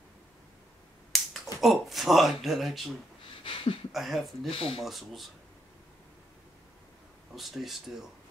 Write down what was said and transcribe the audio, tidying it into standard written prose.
Oh, fuck, that actually... I have nipple muscles. I'll stay still.